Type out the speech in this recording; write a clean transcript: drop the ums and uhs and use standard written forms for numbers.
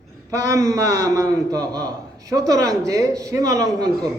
ফাআম্মা মান তাগা, সুতরাং যে সীমা লঙ্ঘন করবে।